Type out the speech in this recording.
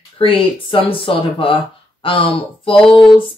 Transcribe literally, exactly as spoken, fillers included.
Create some sort of a um, false.